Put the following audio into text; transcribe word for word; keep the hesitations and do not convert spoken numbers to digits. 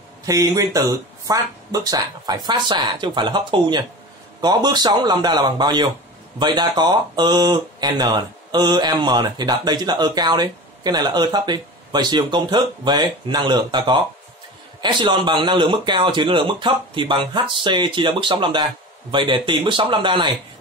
Thì nguyên tử phát bức xạ, phải phát xạ chứ không phải là hấp thu nha. Có bước sóng lambda là bằng bao nhiêu? Vậy đã có E N này, E M này thì đặt đây chính là E cao đi, cái này là E thấp đi. Vậy sử dụng công thức về năng lượng ta có epsilon bằng năng lượng mức cao trừ năng lượng mức thấp thì bằng hát xê chia cho bước sóng lambda. Vậy để tìm bước sóng lambda này.